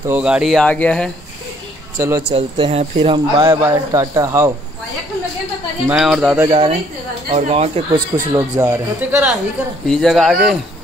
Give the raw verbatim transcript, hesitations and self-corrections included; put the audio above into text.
तो गाड़ी आ गया है, चलो चलते हैं फिर हम। Bye bye Tata. How मैं और दादा जा रहे हैं और गांव के कुछ कुछ लोग जा रहे हैं। ये जगह आ गए।